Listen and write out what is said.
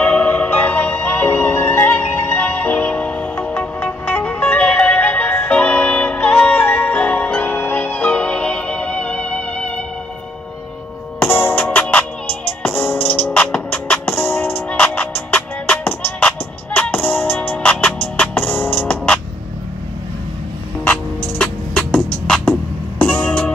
(no speech)